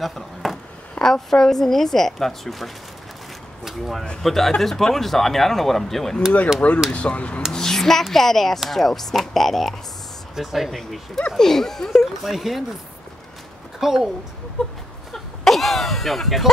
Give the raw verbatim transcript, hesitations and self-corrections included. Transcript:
Definitely. How frozen is it? Not super. Would you want to? But the, this bones is, I mean, I don't know what I'm doing. You need like a rotary saw. Smack that ass, Joe. Smack that ass. This I think we should cut. My hand is cold. Joe, get